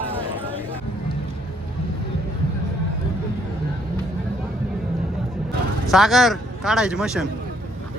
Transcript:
सागर, काढायची मशीन.